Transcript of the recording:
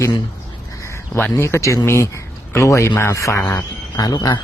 กิน วันนี้ก็จึงมีกล้วยมาฝากลูกอ่ะ